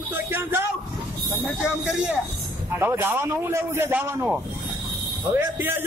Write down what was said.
તો ક્યાં જાવ? તમે કેમ કરીએ? હવે જવાનું શું લેવું છે જવાનું? હવે બે.